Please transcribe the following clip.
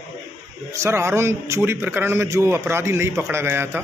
Sir, Aron चोरी प्रकरण में जो अपराधी नहीं पकड़ा गया था।